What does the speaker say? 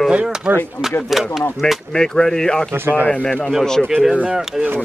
Hey, I'm good. What's going on? Make ready, occupy, and then unload, show clear. In there, and then we'll